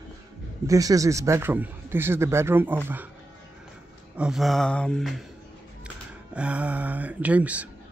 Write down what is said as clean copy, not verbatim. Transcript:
This is his bedroom. This is the bedroom of James.